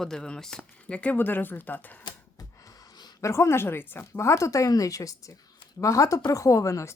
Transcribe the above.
Подивимось, який буде результат. Верховна жриця. Багато таємничості, багато прихованості.